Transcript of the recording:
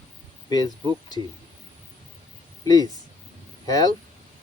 Facebook team. Please help.